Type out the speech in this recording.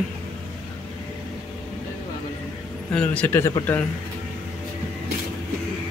ସେଟା ସେପଟଟା।